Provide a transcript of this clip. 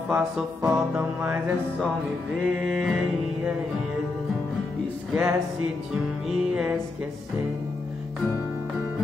Faço falta, mas é só me ver. Yeah. Esquece de me esquecer.